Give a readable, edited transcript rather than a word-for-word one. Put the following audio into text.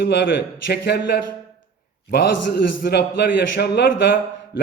Çekerler, bazı ızdıraplar yaşarlar da.